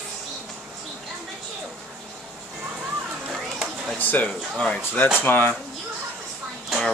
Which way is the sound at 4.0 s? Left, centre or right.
Left.